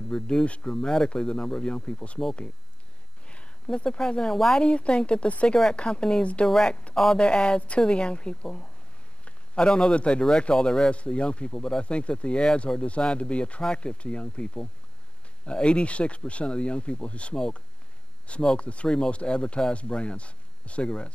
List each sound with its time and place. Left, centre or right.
0.1 s speech: centre
3.7 s speech: left
11.8 s speech: left